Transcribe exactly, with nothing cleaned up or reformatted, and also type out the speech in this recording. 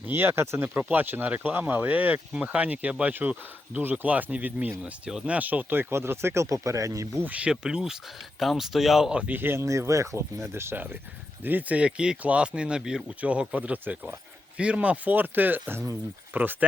Ніяка це не проплачена реклама, але я як механік я бачу дуже класні відмінності. Одне, що в той квадроцикл попередній був ще плюс, там стояв офігенний вихлоп недешевий. Дивіться, який класний набір у цього квадроцикла. Фірма Forte просте.